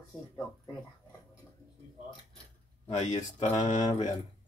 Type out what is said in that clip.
Ahí está, vean.